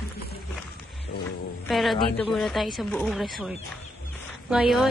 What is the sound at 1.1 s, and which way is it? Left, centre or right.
Music, left.